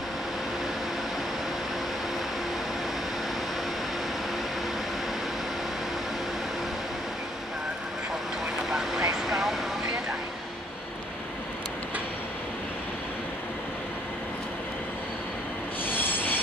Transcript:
Von Tullnerbach-Pressbaum fährt ein.